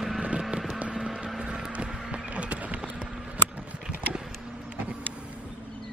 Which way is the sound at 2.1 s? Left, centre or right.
Right.